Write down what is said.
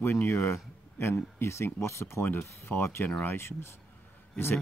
When you're and you think, what's the point of 5 generations? Is that